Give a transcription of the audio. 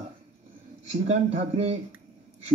Shrikant Thackeray.